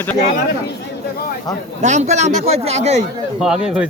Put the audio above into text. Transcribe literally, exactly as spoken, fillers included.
দাম কইলে আমরা কইছি আগেই। আগে।